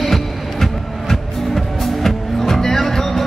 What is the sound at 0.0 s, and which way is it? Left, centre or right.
Music, centre.